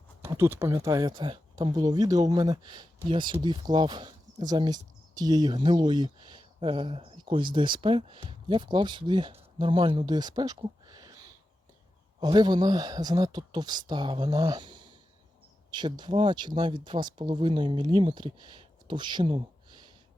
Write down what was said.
Тут, пам'ятаєте, там було відео в мене, я сюди вклав замість тієї гнилої якоїсь ДСП, я вклав сюди нормальну ДСПшку, але вона занадто товста, вона чи 2, чи навіть 2,5 мм в товщину.